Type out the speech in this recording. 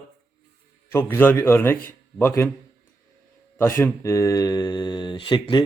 Çok güzel bir örnek. Bakın taşın şekli.